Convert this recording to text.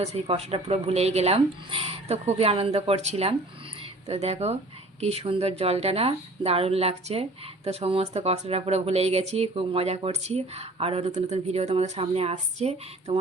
সেই কষ্টটা পুরো ভুলেই গেলাম। তো খুবই আনন্দ করছিলাম। তো দেখো কি সুন্দর জলটা না, দারুণ লাগছে। তো সমস্ত কষ্টটা পুরো ভুলেই গেছি, খুব মজা করছি। আরও নতুন নতুন ভিডিও তোমাদের সামনে আসছে। তোমার।